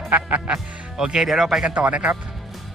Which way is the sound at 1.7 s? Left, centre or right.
Right.